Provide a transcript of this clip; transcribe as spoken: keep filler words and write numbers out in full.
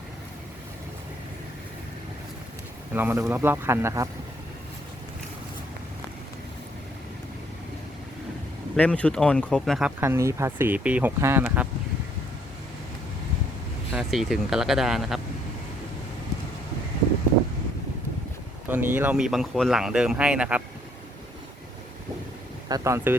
เรามาดูรอบๆคันนะครับ เล่มชุดโอนครบนะครับ คันนี้ภาษีปี หกห้า นะครับ ภาษีถึงกรกฎานะครับ ตัวนี้เรามีบังโคลนหลังเดิมให้นะครับ ถ้าตอนซื้อ